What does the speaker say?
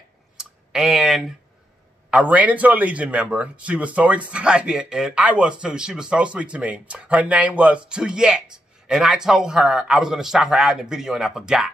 And I ran into a Legion member. She was so excited, and I was too. She was so sweet to me. Her name was Tuyet, and I told her I was going to shout her out in the video, and I forgot.